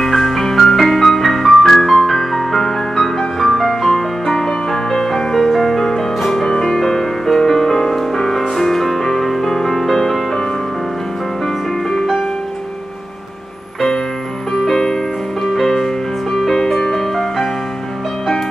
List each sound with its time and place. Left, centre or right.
0.0 s music: centre
5.3 s music: centre
11.4 s music: centre
14.7 s music: left
15.4 s music: centre